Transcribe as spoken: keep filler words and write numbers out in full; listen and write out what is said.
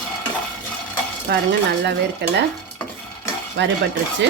பாருங்கள், நல்லா வேர்க்கடலை வறுபட்டுருச்சு.